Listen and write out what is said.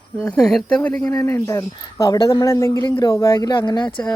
നേരത്തെ പോലെ ഇങ്ങനെ തന്നെ ഉണ്ടായിരുന്നു. അപ്പോൾ അവിടെ നമ്മൾ എന്തെങ്കിലും ഗ്രോ ബാഗിലോ അങ്ങനെ.